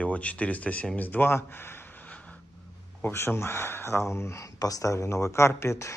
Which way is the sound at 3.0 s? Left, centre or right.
Left.